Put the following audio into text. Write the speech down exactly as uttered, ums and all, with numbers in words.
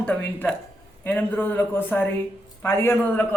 ఉంటాం ఇంట్లో. ఎనిమిది రోజులకు ఒకసారి, పదిహేను రోజులకు.